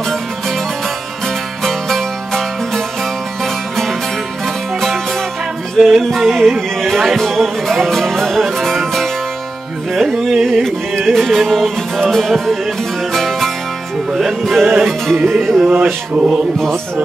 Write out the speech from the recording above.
Güzelliğin on para etmez, güzelliğin on para etmez. Şu bendeki aşk olmazsa.